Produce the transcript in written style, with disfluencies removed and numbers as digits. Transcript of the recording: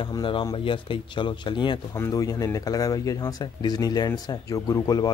हमने राम भैया से कही चलो चलिए, तो हम दो जने निकल गए भैया यहाँ से डिज्नीलैंड से, जो गुरुकुल।